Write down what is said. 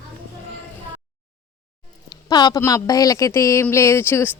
పాపం అబ్బాయిలకైతే ఏం లేదు.